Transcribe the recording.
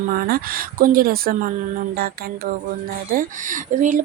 കൊഞ്ച് രസമാണ് ഉണ്ടാക്കാൻ പോകുന്നത്. വീട്ടിൽ.